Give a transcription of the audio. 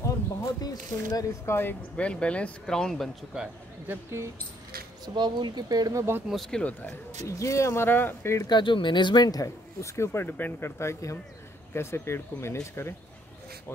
और बहुत ही सुंदर इसका एक well balanced crown बन चुका है, जबकि सुबाबुल के पेड़ में बहुत मुश्किल होता है। तो ये हमारा पेड़ का जो मैनेजमेंट है उसके ऊपर डिपेंड करता है कि हम कैसे पेड़ को मैनेज करें। और।